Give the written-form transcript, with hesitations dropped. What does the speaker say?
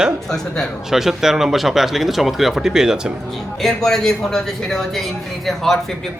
613। 613 নম্বর শপে আসলে কিন্তু চমৎকার অফারটি পেয়ে যাচ্ছেন। এরপরে যে ফোনটা হচ্ছে, সেটা হচ্ছে ইনফিনিক্স হট 50।